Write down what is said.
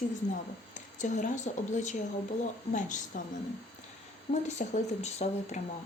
Знову. Цього разу обличчя його було менш стомленим. Ми досягли тимчасової перемоги.